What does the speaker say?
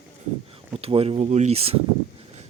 Утворювало ліс.